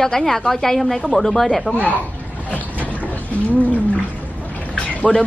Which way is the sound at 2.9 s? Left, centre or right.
Left.